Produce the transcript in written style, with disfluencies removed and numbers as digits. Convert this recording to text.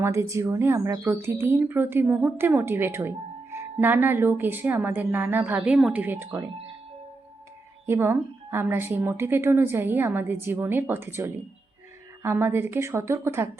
আমাদের জীবনে আমরা প্রতিদিন প্রতি মুহূর্তে মোটিভেট হই। নানা লোক এসে আমাদের নানাভাবে মোটিভেট করে এবং আমরা সেই মোটিভেট অনুযায়ী আমাদের জীবনের পথে চলি। আমাদেরকে সতর্ক থাকতে।